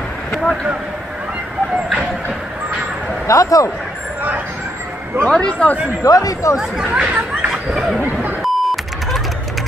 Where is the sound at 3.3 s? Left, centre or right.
Left.